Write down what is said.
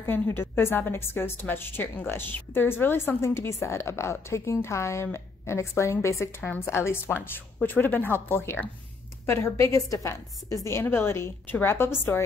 Who has not been exposed to much true English. There's really something to be said about taking time and explaining basic terms at least once, which would have been helpful here. But her biggest defense is the inability to wrap up a story.